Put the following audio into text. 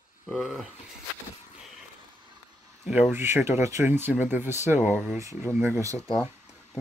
Ja już dzisiaj to raczej nic nie będę wysyłał, już żadnego seta.